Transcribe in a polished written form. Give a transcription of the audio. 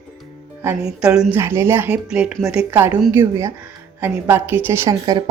आणि तळून झालेले आहे, प्लेटमध्ये काढून घेऊया आणि बाकीचे.